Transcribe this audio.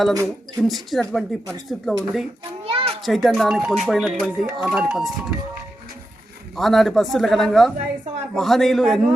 హింసించినటువంటి పరిస్థితిలో ఉండి చైతన్యాన్ని కోల్పోయినటువంటి ఆనాటి పరిస్థితుల కనంగా మహనీయులు.